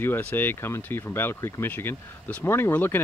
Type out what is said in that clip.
USA, coming to you from Battle Creek, Michigan. This morning we're looking